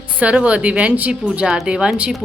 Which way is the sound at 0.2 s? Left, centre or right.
Right.